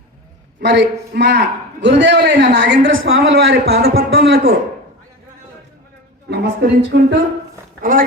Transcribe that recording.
మరి మా గురుదేవులైన నాగేంద్ర స్వాముల వారి పాదపద్మములకు నమస్కరించుకుంటూ, అలాగే.